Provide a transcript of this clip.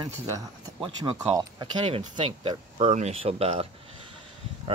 Into the whatchamacall. I can't even think that burned me so bad.